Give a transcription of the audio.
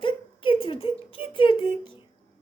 Götürdük, getirdik.